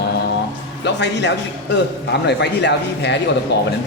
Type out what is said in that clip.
แล้วไฟต์ที่แล้วที่ถามหน่อยไฟต์ที่แล้วที่แพ้ที่อตกวันนั้น